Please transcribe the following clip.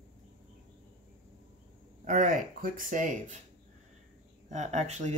All right, quick save. That actually